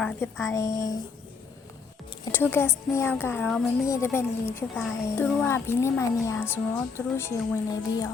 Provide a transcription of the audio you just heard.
တာဖြစ်ပါတယ်။အထူး guest နှစ်ယောက်ကတော့မမီရဲ့တပည့်လေးတွေဖြစ်ပါတယ်။သူတို့ကဘီးလင်းမိုင်နေရဆိုတော့သူတို့ရှေဝင်နေပြီးတော့။